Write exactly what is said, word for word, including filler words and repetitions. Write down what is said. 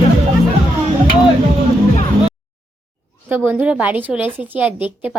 তো বন্ধুরা, বাড়ি চলে এসেছি আর দেখতে।